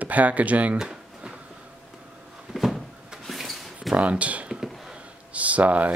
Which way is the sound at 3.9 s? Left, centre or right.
Right.